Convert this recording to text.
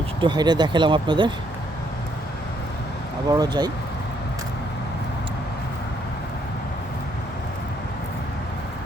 একটু হাইটে দেখালাম আপনাদের, আবারও যাই।